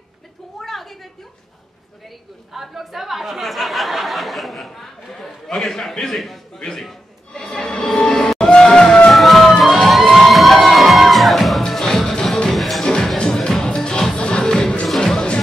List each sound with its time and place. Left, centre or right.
0.6 s a sound: centre
2.5 s a man's voice: centre
7.3 s music: centre
9.1 s music: centre
9.7 s crowd: centre
10.1 s music: centre
12.8 s music: centre